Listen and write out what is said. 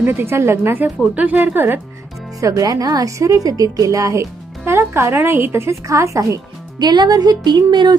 तिच्या लग्नाचे photo share करत सगळ्यांना आश्चर्यचकित केलं आहे. त्याला कारणही तसेच खास आहे. गेल्या वर्षी 3 मे रोजी.